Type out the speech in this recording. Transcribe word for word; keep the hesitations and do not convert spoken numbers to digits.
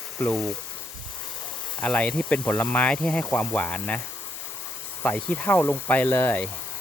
ปลูก อะไรที่เป็นผลไม้ที่ให้ความหวานนะ ใส่ขี้เถ้าลงไปเลย